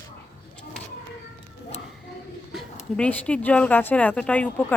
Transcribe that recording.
বৃষ্টির জল গাছের এতটাই উপকার।